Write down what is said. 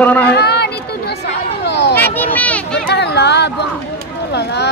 Itu dosa. Bertahanlah, buang bola lah.